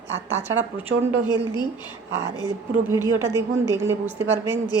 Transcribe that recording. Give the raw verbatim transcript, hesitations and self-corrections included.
আর তাছাড়া প্রচণ্ড হেলদি। আর এই পুরো ভিডিওটা দেখুন, দেখলে বুঝতে পারবেন যে।